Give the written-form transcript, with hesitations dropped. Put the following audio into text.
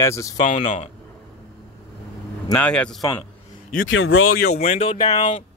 Has his phone on. Now he has his phone on. You can roll your window down.